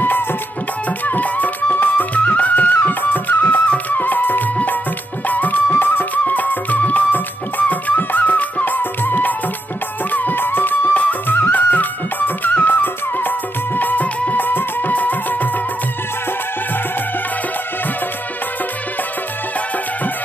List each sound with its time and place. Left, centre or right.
0.8 s music: left